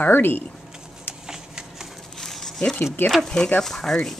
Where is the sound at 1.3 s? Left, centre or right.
Centre.